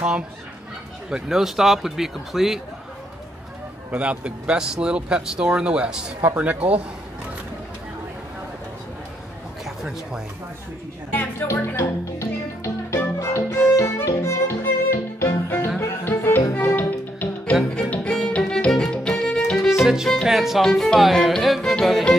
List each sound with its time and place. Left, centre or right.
1.1 s speech: centre
3.9 s speech: centre
6.2 s speech: right
11.1 s a woman's voice: left
11.8 s music: left; by 19.7 s centre
19.8 s music: centre
20.2 s speech: centre